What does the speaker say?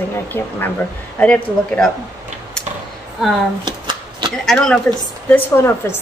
I can't remember. I'd have to look it up. I don't know if it's this one or if it's